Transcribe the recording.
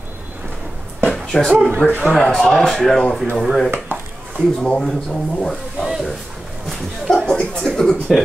Chesney Rick Cross last year, I don't know if you know Rick, he was mowing his own mower out there. I'm like, dude.